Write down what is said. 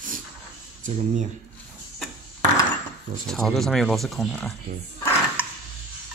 这个面，槽这上面有螺丝孔的啊。对。